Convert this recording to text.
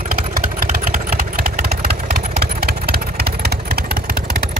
(no speech)